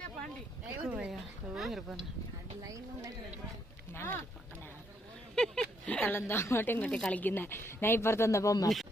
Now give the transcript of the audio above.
തള്ളെന്തോ അങ്ങോട്ടും ഇങ്ങോട്ടും കളിക്കുന്നെ. ഞാൻ ഇപ്പുറത്ത് വന്നപ്പോ.